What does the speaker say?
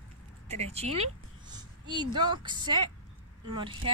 Trećini. I dok se